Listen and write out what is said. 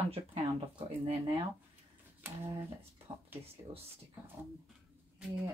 £100 I've got in there now. Let's pop this little sticker on here.